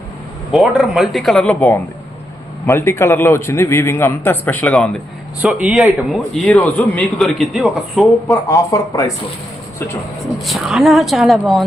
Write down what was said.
Border multi colour లో బాగుంది. Multi colour లో వచ్చింది. వీవింగ్ అంతా స్పెషల్ గా ఉంది. సో ఈ ఐటమ్ ఈ రోజు మీకు దొరికిద్ది ఒక super offer price లో. సో చూడండి. చాలా చాలా బాగుంది.